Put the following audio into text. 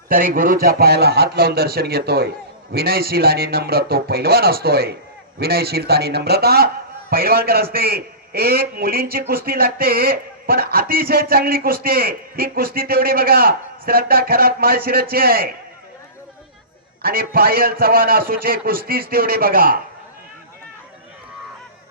तरी गुरुच्या पायाला हात लावून दर्शन घेतोय. विनयशील आणि नम्र तो पैलवान असतोय. विनयशीलता आणि नम्रता पैलवानकर असते. एक मुलींची कुस्ती लागते, पण अतिशय चांगली कुस्ती आहे. ही कुस्ती तेवढी बघा. श्रद्धा खरात माळशिरसची आहे आणि पायल चव्हाण आसूचे. कुस्तीच तेवढी बघा.